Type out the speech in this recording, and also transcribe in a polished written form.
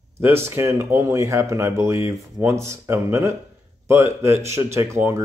This can only happen, I believe, once a minute, but that should take longer.